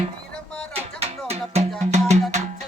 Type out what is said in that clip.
Indiramma రాజ్యంలోన Prajapalana.